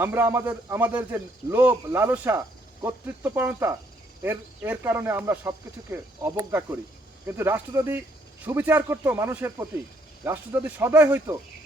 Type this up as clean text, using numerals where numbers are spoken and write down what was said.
আমরা আমাদের আমাদের যে লোভ, লালসা, কর্তৃত্বপরায়ণতা, এর কারণে আমরা সব কিছুকে অবজ্ঞা করি। কিন্তু রাষ্ট্র যদি সুবিচার করতো মানুষের প্রতি, রাষ্ট্র যদি সদয় হইতো,